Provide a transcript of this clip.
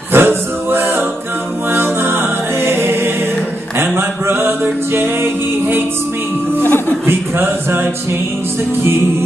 'Cause the welcome will not end. And my brother Jay, he hates me because I changed the key.